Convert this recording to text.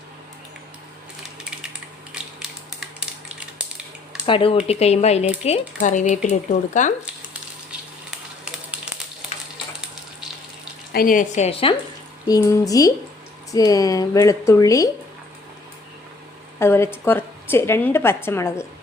കടുക് പൊട്ടിക്കഴിയുമ്പോൾ അതിലേക്ക് കറിവേപ്പില ഇട്ട് കൊടുക്കാം. അതിന് ശേഷം ഇഞ്ചി, വെളുത്തുള്ളി, അതുപോലെ കുറച്ച് 2 പച്ചമുളക്.